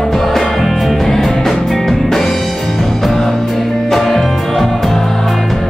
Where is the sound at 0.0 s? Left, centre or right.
Centre.